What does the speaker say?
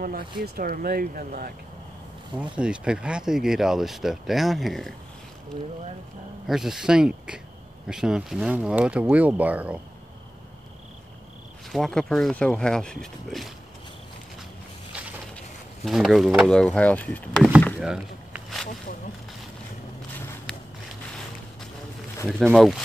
When like you started moving, like. What are these people? How do they get all this stuff down here? A little at a time. There's a sink or something. I don't know. Oh, it's a wheelbarrow. Let's walk up here where this old house used to be. We're going to go to where the old house used to be, you guys. Look at them old